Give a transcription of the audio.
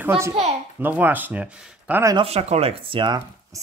Chodzi. No właśnie, ta najnowsza kolekcja.